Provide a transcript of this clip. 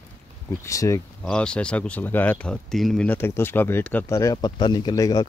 कुछ घास ऐसा कुछ लगाया था, 3 महीने तक तो उसका वेट करता रहा, पत्ता निकलेगा।